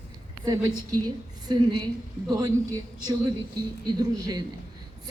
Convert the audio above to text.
Це батьки, сини, доньки, чоловіки і дружини.